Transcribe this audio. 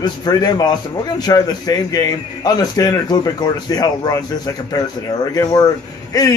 This is pretty damn awesome. We're going to try the same game on the standard Gloopatcore to see how it runs as a comparison error. Again, we're 80